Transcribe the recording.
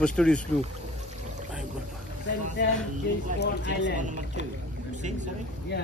Studio. James Bond Island. Number 2. See, sorry? Yeah.